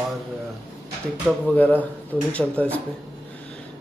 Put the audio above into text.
और टिकटॉक वगैरह तो नहीं चलता इस पर।